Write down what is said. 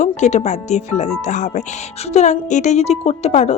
কেটে বাদ দিয়ে ফেলে দিতে হবে। সুতরাং এটা যদি করতে পারো।